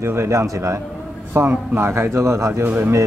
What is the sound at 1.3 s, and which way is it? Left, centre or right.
A man's voice, right.